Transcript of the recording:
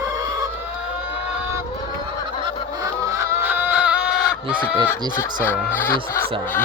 21 22 23.